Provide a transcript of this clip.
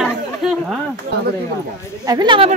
हाँ। अभी लगा।